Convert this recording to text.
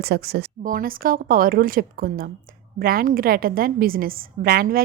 Success. బోనస్గా ఒక power rule చెప్పుకుందాం. Brand greater than business. Brand.